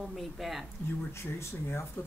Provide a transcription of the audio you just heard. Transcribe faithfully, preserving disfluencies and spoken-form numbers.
Me back. You were chasing after.